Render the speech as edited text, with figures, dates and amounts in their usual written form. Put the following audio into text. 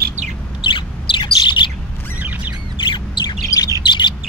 (no speech)